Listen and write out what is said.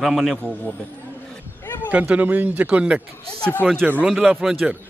Ramenez vos bêtes. Cantonnement yi ñu njëkkoon nekk si frontière, long de la frontière.